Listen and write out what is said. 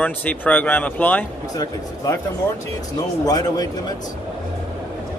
Warranty program apply? Exactly. It's a lifetime warranty, it's no rider weight limits.